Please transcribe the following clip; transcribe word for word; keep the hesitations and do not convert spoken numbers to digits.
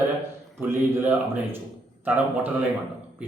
പുള്ളി ഇതിൽ അഭിനയിച്ചു. തല മൊട്ടത്തലയും കൊണ്ട്.